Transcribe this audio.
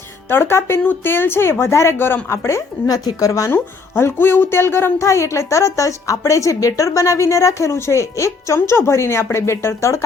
તડકા પેનનું તેલ છે એ વધારે ગરમ આપણે નથી કરવાનું. હલકું એવું તેલ ગરમ થાય એટલે તરત જ આપણે જે બેટર બનાવીને રાખેલું છે, એક ચમચો ભરીને આપણે બેટર તડકા.